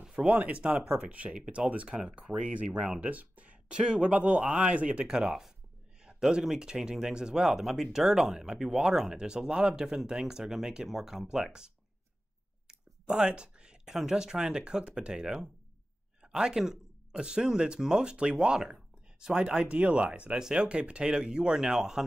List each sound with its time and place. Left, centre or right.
0.0 s speech: centre
3.0 s speech: right; by 22.0 s centre